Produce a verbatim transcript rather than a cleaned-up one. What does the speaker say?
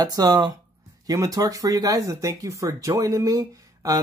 That's uh, Human Torch for you guys, and thank you for joining me. Uh,